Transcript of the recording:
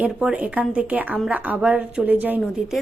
এরপর এখান থেকে আমরা আবার চলে যাই নদীতে।